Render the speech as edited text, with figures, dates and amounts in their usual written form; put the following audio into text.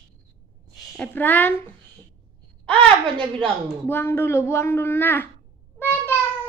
Efran. Apa dia bilangmu? Buang dulu, buang dulu nah.